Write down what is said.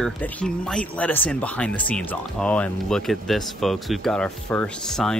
That he might let us in behind the scenes on. Oh, and look at this, folks. We've got our first sign.